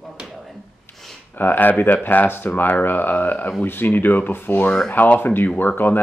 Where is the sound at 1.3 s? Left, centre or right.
Left.